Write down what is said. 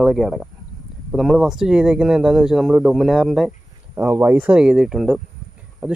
കിടക്കാം. അപ്പോൾ നമ്മൾ ഫസ്റ്റ് ചെയ്തേക്കുന്നത് എന്താണെന്ന് വെച്ചാൽ നമ്മൾ ഡൊമിനാറിന്റെ വൈസർ ചെയ്തിട്ടുണ്ട്. അത്.